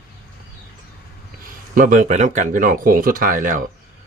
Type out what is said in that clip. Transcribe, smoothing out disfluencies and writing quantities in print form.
มาเบิ่งไปน้ำกันพี่น้องโค้งสุดท้ายแล้ว